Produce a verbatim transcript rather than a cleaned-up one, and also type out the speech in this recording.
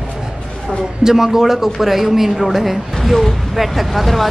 जमा गोला के ऊपर है, यो मेन रोड है। यो बैठक का दरवाजा।